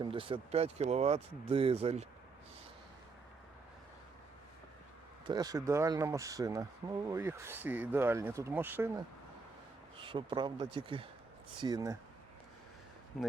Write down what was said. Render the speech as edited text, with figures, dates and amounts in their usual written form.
75 кВт дизель. Теж ідеальна машина. Ну, їх всі ідеальні тут машини. Щоправда, тільки ціни. Не.